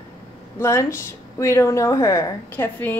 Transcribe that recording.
Lunch, we don't know her. Caffeine.